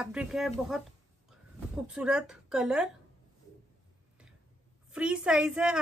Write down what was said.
Fabric है, बहुत खूबसूरत colour, free size है।